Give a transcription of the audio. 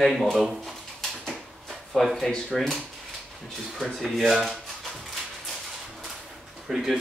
Model, 5K screen, which is pretty good.